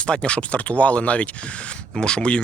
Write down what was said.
Достатньо, щоб стартували навіть, тому що моїм.